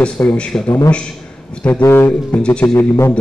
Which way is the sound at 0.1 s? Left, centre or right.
Centre.